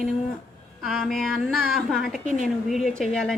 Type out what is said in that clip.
నేను ఆమె అన్న మాటకి నేను వీడియో చేయాలని.